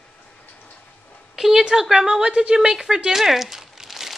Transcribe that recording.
Can you tell Grandma what did you make for dinner?